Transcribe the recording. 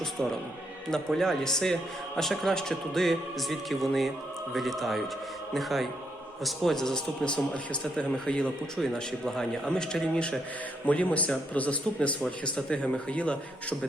Сторону, на поля, ліси, а ще краще туди, звідки вони вилітають. Нехай Господь за заступництвом архістратига Михаїла почує наші благання, а ми ще рівніше молімося про заступництво архістратига Михаїла, щоб